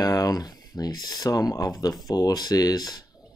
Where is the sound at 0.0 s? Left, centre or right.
Left.